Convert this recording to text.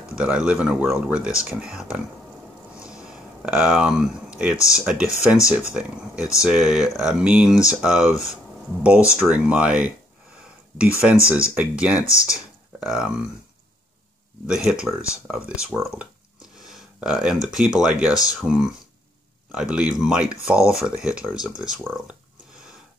That I live in a world where this can happen. It's a defensive thing. It's a means of bolstering my defenses against the Hitlers of this world. And the people, I guess, whom I believe might fall for the Hitlers of this world.